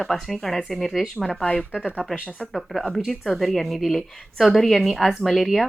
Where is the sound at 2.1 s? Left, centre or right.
Right.